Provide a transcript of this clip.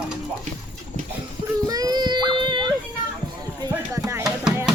Please.